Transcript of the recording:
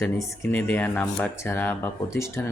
স্ক্রিনে দেয়া নাম্বার ছাড়া বা প্রতিষ্ঠানের।